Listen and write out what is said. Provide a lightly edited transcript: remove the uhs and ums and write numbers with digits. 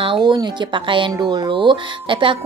Mau nyuci pakaian dulu, tapi aku